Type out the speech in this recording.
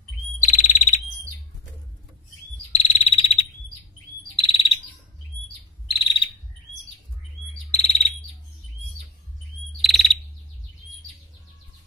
(no speech)